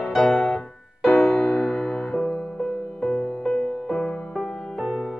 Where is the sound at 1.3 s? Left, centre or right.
Left.